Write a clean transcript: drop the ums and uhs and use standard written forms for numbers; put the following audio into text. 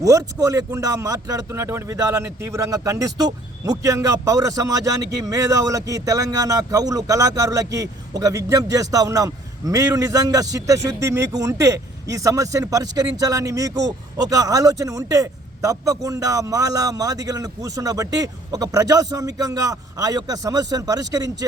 ఓర్చుకోలేకుండా మాట్లాడుతున్నటువంటి విధానాన్ని తీవ్రంగా ఖండిస్తూ, ముఖ్యంగా పౌర సమాజానికి, మేధావులకి, తెలంగాణ కవులు, కళాకారులకి ఒక విజ్ఞప్తి చేస్తూ ఉన్నాం. మీరు నిజంగా చిత్తశుద్ధి మీకు ఉంటే, ఈ సమస్యని పరిష్కరించాలని మీకు ఒక ఆలోచన ఉంటే తప్పకుండా మాల మాదిగలను కూర్చుండబట్టి ఒక ప్రజాస్వామికంగా ఆ యొక్క సమస్యను పరిష్కరించే.